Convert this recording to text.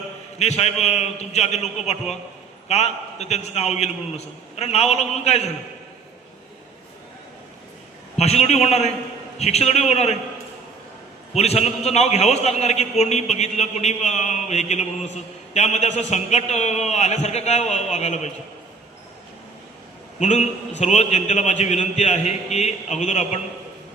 नाही साहेब, तुमच्या आधी लोक पाठवा का, तर त्यांचं नाव गेलं म्हणून असं. अरे, नाव आलं म्हणून काय झालं? फाशी थोडी होणार आहे, शिक्षा थोडी होणार आहे. पोलिसांना तुमचं नाव घ्यावंच लागणार आहे की कोणी बघितलं, कोणी हे केलं म्हणून असं. त्यामध्ये असं संकट आल्यासारखं काय वागायला पाहिजे? म्हणून सर्व जनतेला माझी विनंती आहे की अगोदर आपण.